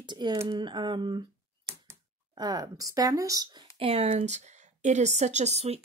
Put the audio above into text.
In Spanish, and it is such a sweet